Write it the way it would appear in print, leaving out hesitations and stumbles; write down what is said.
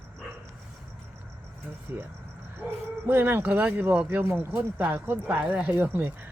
เขาเสีย มื้อนั้นเขาว่าสิบอกอยู่หม่องคนตาย คนตายแล้วอยู่นี่